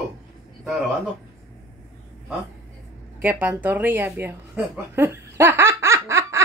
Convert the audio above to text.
¿Está grabando? ¿Ah? Qué pantorrillas, viejo.